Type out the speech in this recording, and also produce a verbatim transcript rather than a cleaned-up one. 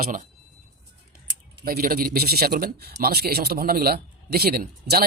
আসবো না। ভাই, ভিডিওটা বেশি বেশি শেয়ার করবেন, মানুষকে এই সমস্ত ভণ্ডামিগুলা দেখিয়ে দেন, জানাই।